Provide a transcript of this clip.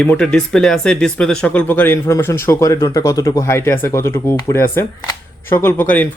রিমোটের display আছে, ডিসপ্লেতে সকল প্রকার ইনফরমেশন শো করে, ড্রোনটা কতটুকু হাইটে আছে, কতটুকু উপরে আছে, সকল প্রকার।